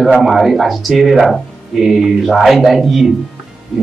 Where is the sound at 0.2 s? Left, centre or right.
Centre.